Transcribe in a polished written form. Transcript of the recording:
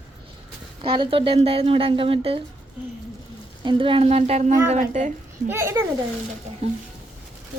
കാലത്തൊട്ട് എന്തായിരുന്നു ഇവിടെ അങ്കമിട്ട്? എന്ത് വേണമെന്ന് പറഞ്ഞിട്ടായിരുന്നു അങ്കമിട്ട്? ഇതെന്നിട്ട്.